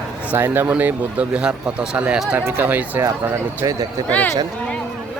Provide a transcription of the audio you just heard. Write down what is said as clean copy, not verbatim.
চাইন্দামণি বৌদ্ধবিহার কত সালে স্থাপিত হয়েছে আপনারা নিশ্চয়ই দেখতে পেরেছেন।